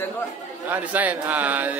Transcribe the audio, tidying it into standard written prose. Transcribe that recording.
Ah, desain. Ah.